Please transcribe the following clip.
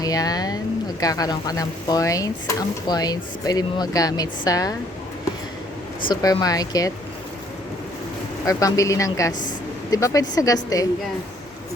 Yan, magkakaroon ka ng points. Ang points, pwede mo magamit sa supermarket or pambili ng gas. Di ba pwede sa gas, te? Gas.